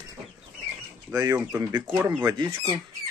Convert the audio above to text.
Даем комбикорм, водичку.